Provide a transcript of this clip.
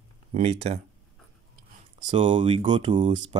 meter. So we go to